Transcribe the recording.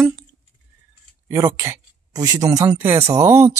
이렇게 무시동 상태에서.